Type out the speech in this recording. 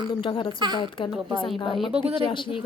तुमच्या घरात सुद्धा आहेत का नक्की सांगा. मग तिची अशी.